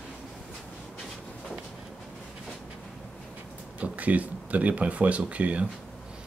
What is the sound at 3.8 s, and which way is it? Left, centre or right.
Speech, right.